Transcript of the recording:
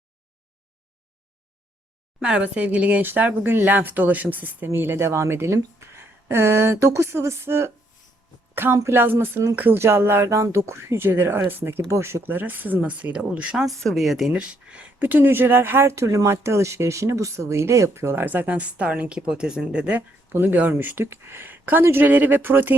Merhaba sevgili gençler. Bugün lenf dolaşım sistemi ile devam edelim. Doku sıvısı kan plazmasının kılcallardan doku hücreleri arasındaki boşluklara sızmasıyla oluşan sıvıya denir. Bütün hücreler her türlü madde alışverişini bu sıvı ile yapıyorlar. Zaten Starling hipotezinde de bunu görmüştük. Kan hücreleri ve protein